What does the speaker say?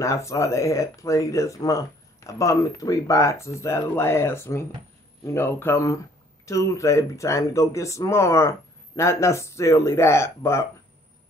I saw they had plenty this month. I bought me 3 boxes that'll last me. You know, come Tuesday, it'll be time to go get some more. Not necessarily that, but